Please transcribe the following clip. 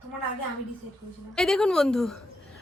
তোমার আগে আমি ডিসাইড করেছিলাম। এই দেখুন বন্ধু,